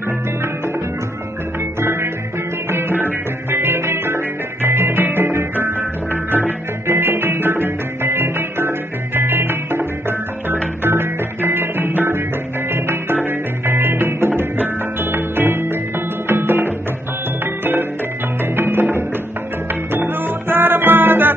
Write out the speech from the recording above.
Lutar.